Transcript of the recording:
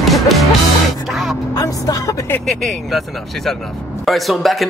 Stop! I'm stopping! That's enough. She's had enough. Alright, so I'm back in